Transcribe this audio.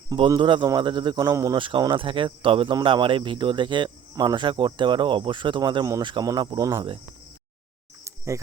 বন্ধুরা, তোমাদের যদি কোনো মনস্কামনা থাকে তবে তোমরা আমার এই ভিডিও দেখে মানসা করতে পারো, অবশ্যই তোমাদের মনস্কামনা পূরণ হবে।